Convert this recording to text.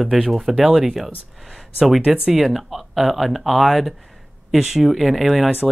The visual fidelity goes. So we did see an odd issue in Alien Isolation.